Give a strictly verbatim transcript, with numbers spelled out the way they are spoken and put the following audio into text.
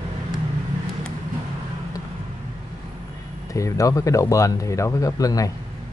Thì đối với cái độ bền thì đối với cái ốp lưng này.